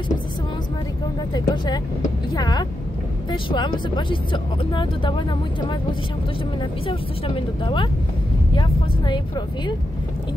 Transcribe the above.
Ze sobą z Maryką, dlatego że ja weszłam zobaczyć, co ona dodała na mój temat, bo gdzieś tam ktoś do mnie napisał, że coś na mnie dodała. Ja wchodzę na jej profil i